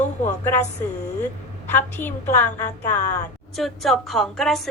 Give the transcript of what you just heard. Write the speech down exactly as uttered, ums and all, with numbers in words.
หัวกระสือ ทับทีมกลางอากาศ จุดจบของกระสือ